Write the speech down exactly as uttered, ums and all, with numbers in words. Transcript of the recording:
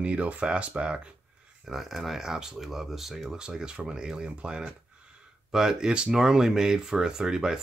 Nitto Fastback, and I, and I absolutely love this thing. It looks like it's from an alien planet, but it's normally made for a thirty by